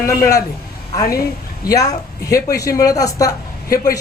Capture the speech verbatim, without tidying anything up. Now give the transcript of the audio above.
मिळाले आणि या हे पैसे मिळत असता हे पैसे.